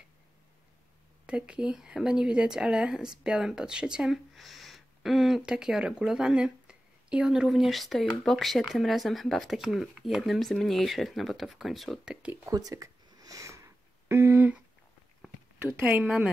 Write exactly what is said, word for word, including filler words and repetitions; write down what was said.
Taki, chyba nie widać, ale z białym podszyciem. Mm, taki oregulowany. I on również stoi w boksie, tym razem chyba w takim jednym z mniejszych, no bo to w końcu taki kucyk. Mm, tutaj mamy.